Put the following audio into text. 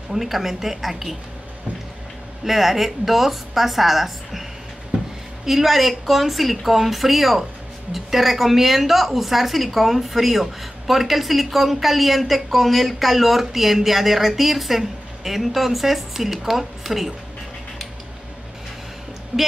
Únicamente aquí. Le daré dos pasadas. Y lo haré con silicón frío. Te recomiendo usar silicón frío porque el silicón caliente con el calor tiende a derretirse. Entonces, silicón frío. Bien.